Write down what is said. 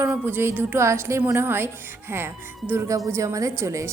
পুজো এই দুটো আসলেই মনে হয় হ্যাঁ দুর্গা পুজো আমাদের চলে এসেছে।